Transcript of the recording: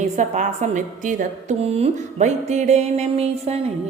பாசமெத்திரத்தும் வைத்திடேனமீசனே.